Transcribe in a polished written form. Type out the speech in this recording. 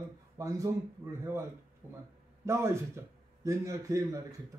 완성을 해왔구만. 나와 이 새끼야. 옛날 그 옛날에 그랬다.